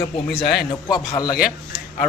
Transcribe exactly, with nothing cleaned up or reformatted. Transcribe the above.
পমি যায়, এনেকুৱা ভাল লাগে। আৰু।